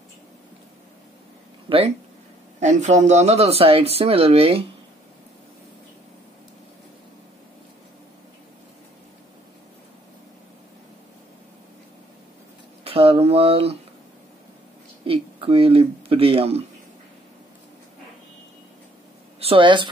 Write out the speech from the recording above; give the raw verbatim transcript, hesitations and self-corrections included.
right? And from the another side, similar way, thermal equilibrium. So as